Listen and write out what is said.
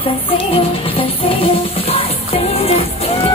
Fancy you, fancy you. Strangers.